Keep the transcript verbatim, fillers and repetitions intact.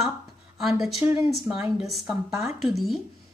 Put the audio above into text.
Up and the children's mind is compared to the